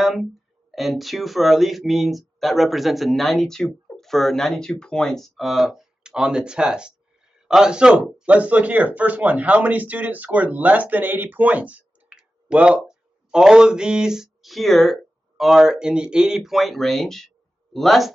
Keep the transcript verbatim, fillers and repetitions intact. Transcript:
M and two for Arleaf means that represents a ninety-two for ninety-two points uh, on the test. Uh, so let's look here. First one, how many students scored less than eighty points? Well, all of these here are in the eighty point range. Less